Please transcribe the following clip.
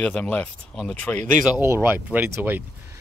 Of them left on the tree. These are all ripe, ready to eat.